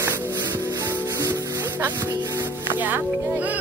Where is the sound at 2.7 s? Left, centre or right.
Right.